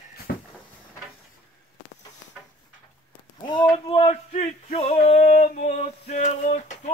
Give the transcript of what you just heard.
Podvlaštit ćemo celo.